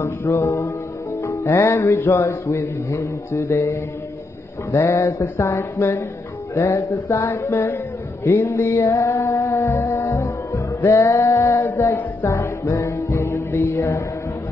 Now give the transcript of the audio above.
Control and rejoice with him today. There's excitement in the air. There's excitement in the air.